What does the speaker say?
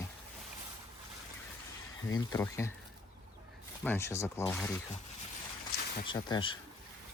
Він трохи менше заклав горіха. Хоча теж.